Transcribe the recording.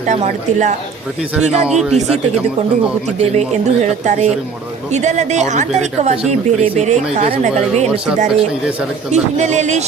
ಮಾಡುತ್ತಿಲ್ಲ. ಹೀಗಾಗಿ ಟಿಸಿ ತೆಗೆದುಕೊಂಡು ಹೋಗುತ್ತಿದ್ದೇವೆ ಎಂದು ಹೇಳುತ್ತಾರೆ. ಇದಲ್ಲದೆ ಆಂತರಿಕವಾಗಿ ಬೇರೆ ಬೇರೆ ಕಾರಣಗಳಿವೆ ಎನ್ನುತ್ತಿದ್ದಾರೆ. ಈ ಹಿನ್ನೆಲೆಯಲ್ಲಿ.